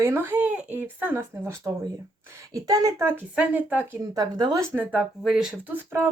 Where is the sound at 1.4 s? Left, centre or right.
Right.